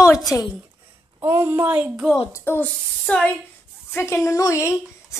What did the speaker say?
Oh my god, it was so freaking annoying.